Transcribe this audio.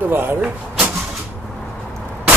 Divider.